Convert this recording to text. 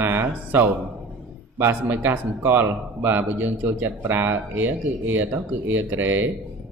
0។ បាទ សមីការសម្គាល់ បាទ បើយើងចូលចិត្តប្រើ A គឺ A ទៅ គឺ A ការ៉េ។